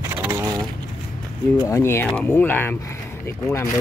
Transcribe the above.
Còn như ở nhà mà muốn làm thì cũng làm được.